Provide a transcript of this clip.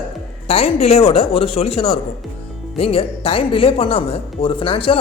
Time டிலேவோட ஒரு சொல்யூஷனாக இருக்கும். நீங்கள் டைம் டிலே பண்ணாமல் ஒரு ஃபினான்ஷியல்.